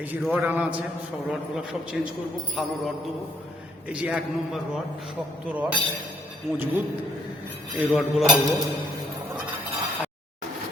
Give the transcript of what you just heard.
এই যে রড আনা আছে, সব রডগুলো সব চেঞ্জ করব, ভালো রড দেবো। এই যে 1 নম্বর রড, শক্ত রড, মজবুত, এই রডগুলো দেবো।